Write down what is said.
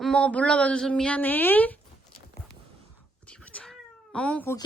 엄마가 몰라봐줘서 미안해. 어디 보자. 어, 거기.